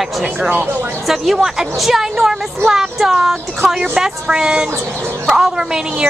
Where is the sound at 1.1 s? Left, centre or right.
Centre.